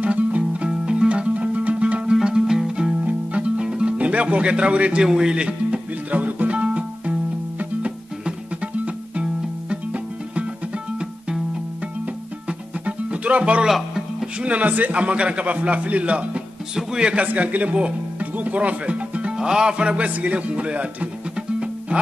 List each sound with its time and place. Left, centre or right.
0.0 s music: right
4.0 s a man's voice: right
5.0 s music: centre
12.4 s music: right
13.7 s music: centre
14.4 s a man's voice: right
17.3 s speech: right
19.3 s speech: centre